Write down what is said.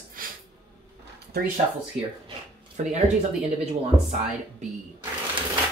Three shuffles here for the energies of the individual on side B.